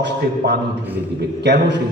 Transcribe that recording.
কষ্টে পানি ঢেলে দিবে। কেন সেই?